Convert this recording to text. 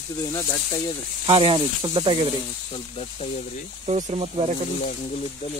ಇದು ಏನೋ ದಟ್ಟ ಆಗ್ಯದ್ರಿ. ಹಾಂ ರೀ, ಹಾಂ ರೀ, ಸ್ವಲ್ಪ ದಟ್ಟ ಆಗ್ಯದ್ರಿ. ಸ್ವಲ್ಪ ದಟ್ಟ ಆಗ್ಯದ್ರಿ. ತೋರಿಸ್ರಿ ಮತ್ತೆ ಬೇರೆ ಕಡೆ. ಅಂಗುಲಿದ್ದಲ್ಲಿ.